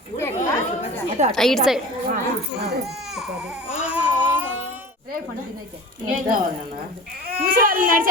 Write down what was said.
ఇటు సైడ్. ముసలి.